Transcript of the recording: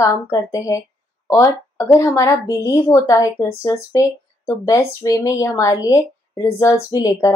काम करते हैं और अगर हमारा बिलीव होता है क्रिस्टल्स पे तो बेस्ट वे में ये हमारे लिए रिजल्ट्स भी लेकर।